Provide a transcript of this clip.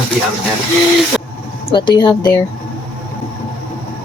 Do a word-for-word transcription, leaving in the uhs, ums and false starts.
What do you have there?